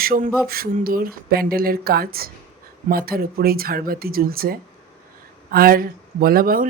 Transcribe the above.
অসম্ভব সুন্দর প্যান্ডেলের কাজ, মাথার উপরেই ঝাড়বাতি ঝুলছে। আর বলা বাহুল্য।